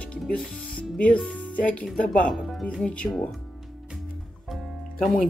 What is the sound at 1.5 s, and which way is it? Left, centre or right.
Speech, left.